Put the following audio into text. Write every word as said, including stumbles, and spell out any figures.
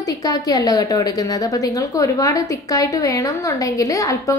തിക്കാക്കിയല്ല കേട്ടോ എടുക്കുന്നത്. അപ്പോൾ നിങ്ങൾക്ക് ഒരുപാട് തിക്കായിട്ട് വേണം എന്നുണ്ടെങ്കിൽ അല്പം